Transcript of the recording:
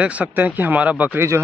देख सकते हैं कि हमारा बकरी जो है।